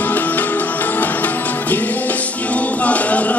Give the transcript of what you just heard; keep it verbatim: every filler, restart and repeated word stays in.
Песню.